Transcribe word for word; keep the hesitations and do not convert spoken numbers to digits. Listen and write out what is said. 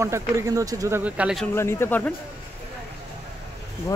Contact করে কিন্তু হচ্ছে জুতা কালেকশনগুলো নিতে পারবেন।